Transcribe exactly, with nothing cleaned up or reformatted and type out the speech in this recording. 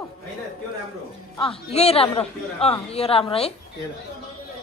होइन, त्यो राम्रो। अँ, यही राम्रो। अँ, यो राम्रो है।